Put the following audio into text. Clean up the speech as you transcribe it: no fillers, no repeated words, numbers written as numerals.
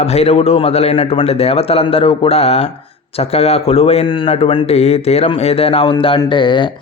భైరవుడు మొదలైనటువంటి దేవతలందరూ కూడా చక్కగా కొలువైనటువంటి తీరం ఏదైనా ఉందా అంటే.